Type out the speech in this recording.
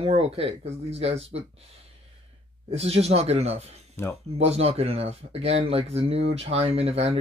We're okay because these guys, but this is just not good enough. No. It was not good enough. Again, like the Nuge, Hyman, Evander